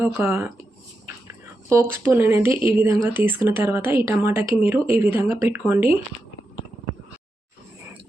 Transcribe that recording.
ఒక folk spoon అనేది ఈ విధంగా తీసుకున్న తర్వాత ఈ టమాటాకి మీరు ఈ విధంగా పెట్టుకోండి.